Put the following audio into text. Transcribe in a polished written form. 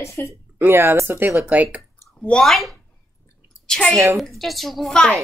Yeah, that's what they look like. 1, 2, Just 5.